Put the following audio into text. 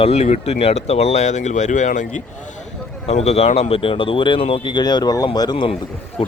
തള്ളി വിട്ട് ഇനി അടുത്ത വള്ളം ഏതെങ്കിലും വരുകയാണെങ്കിൽ നമുക്ക് കാണാൻ പറ്റും കേട്ടോ. ദൂരെ നിന്ന് നോക്കിക്കഴിഞ്ഞാൽ ഒരു വള്ളം വരുന്നുണ്ട്.